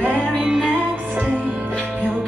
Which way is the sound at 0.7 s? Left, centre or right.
Right.